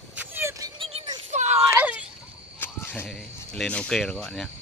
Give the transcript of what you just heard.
Lên ok rồi các bạn nhé.